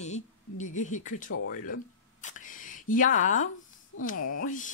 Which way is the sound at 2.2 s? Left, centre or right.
Left.